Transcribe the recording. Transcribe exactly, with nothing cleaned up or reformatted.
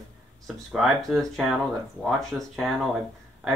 Subscribed to this channel, that have watched this channel. I've, I